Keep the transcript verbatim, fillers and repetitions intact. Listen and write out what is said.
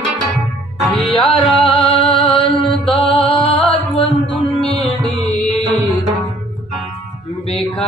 یاران دا ژوندون مې ډېر.